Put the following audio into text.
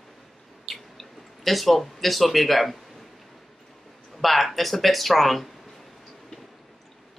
This will be good, but it's a bit strong.